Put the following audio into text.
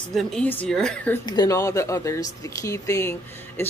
Them easier than all the others. The key thing is